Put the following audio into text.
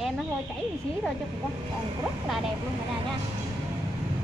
Em nó hơi cháy một xíu thôi chứ cũng còn rất là đẹp luôn cả nhà nha.